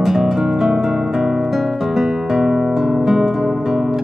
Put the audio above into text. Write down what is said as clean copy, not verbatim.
(no speech)